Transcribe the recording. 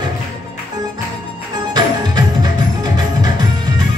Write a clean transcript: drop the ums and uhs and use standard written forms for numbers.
(no speech)